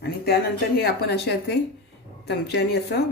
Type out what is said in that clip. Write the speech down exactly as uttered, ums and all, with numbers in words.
आणि त्यानंतर हे आपण असे असे चमच्याने असं.